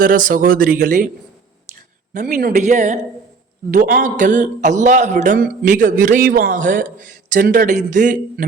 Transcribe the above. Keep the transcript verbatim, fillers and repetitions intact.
சகோதரிகளே, நம்மினுடைய துஆக்கள் அல்லாஹ்விடம் மிக விரைவாக சென்றடைந்து.